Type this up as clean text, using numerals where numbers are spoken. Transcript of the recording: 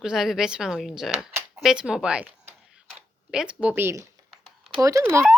Güzel bir Batman oyuncağı. Batmobile. Batmobile. Koydun mu?